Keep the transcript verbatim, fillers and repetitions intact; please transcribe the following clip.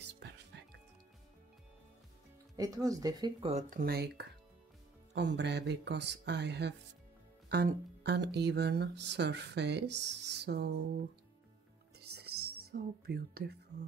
It's perfect. It was difficult to make ombre because I have an uneven surface, so this is so beautiful.